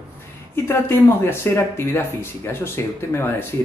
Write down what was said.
Y tratemos de hacer actividad física. Yo sé, usted me va a decir,